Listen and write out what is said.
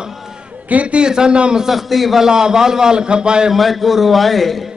کیتی صنم سختی ولا ول ول کھپائے میکوں روائے۔